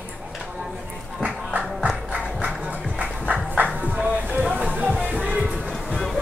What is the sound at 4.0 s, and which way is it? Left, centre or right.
Music, right.